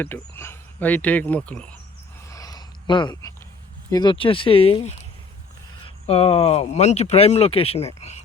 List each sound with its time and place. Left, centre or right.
0.0 s speech: centre
2.3 s a sound: centre
3.9 s speech: centre